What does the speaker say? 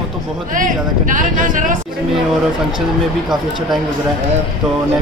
तो बहुत ही ज़्यादा करनी चाहिए, जैसे कि इसमें और फंक्शन में भी काफ़ी अच्छा टाइम गुजरा है। तो।